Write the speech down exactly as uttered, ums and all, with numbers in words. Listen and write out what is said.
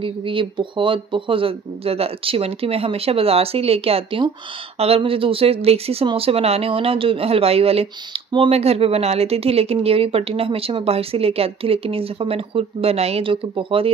क्योंकि ये बहुत बहुत ज़्यादा अच्छी बनी थी। मैं हमेशा बाज़ार से ही लेके आती हूँ। अगर मुझे दूसरे देसी समोसे बनाने हो ना, जो हलवाई वाले, वो मैं घर पे बना लेती थी, लेकिन ये वाली पट्टी ना हमेशा मैं बाहर से लेके आती थी, लेकिन इस दफ़ा मैंने खुद बनाई है जो कि बहुत ही।